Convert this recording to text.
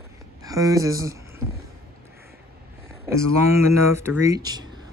Hose is long enough to reach.